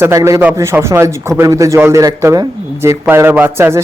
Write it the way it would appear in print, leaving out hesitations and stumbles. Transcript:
থাকলে কিন্তু আপনি সবসময় খোপের ভিতরে জল দিয়ে রাখতে হবে। যে পায়রার বাচ্চা আছে।